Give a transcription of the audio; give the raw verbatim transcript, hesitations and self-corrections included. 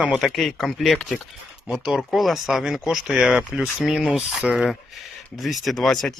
Там отакий комплектик мотор колеса, він коштує плюс-мінус е, двісті двадцять.